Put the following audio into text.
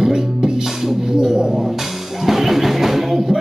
Great beast of war.